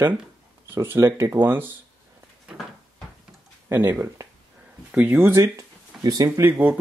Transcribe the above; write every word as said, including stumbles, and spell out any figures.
So select it once, enabled. To use it, you simply go to